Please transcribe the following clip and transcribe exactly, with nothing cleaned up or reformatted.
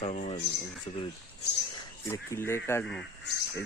এটা কিনলে কাটবো।